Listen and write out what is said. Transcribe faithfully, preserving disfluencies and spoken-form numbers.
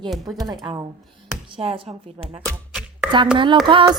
เย็นปุ้ยก็เลยเอาแช่ช่องฟรีซไว้นะคะ จากนั้นเราก็เอา